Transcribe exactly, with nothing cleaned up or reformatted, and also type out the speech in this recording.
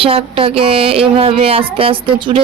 শাকটাকে এভাবে আস্তে আস্তে চুড়ে।